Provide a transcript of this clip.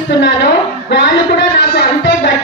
వాళ్ళు కూడా నాకు అంతే.